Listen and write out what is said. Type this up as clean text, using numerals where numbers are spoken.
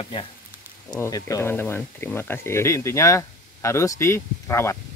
Oke teman-teman, terima kasih. Jadi intinya harus dirawat.